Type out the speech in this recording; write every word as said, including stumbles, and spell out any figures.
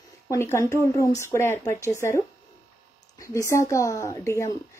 కొన్ని control rooms కూడా ఏర్పాటు చేశారు. విశాఖ డిఎం.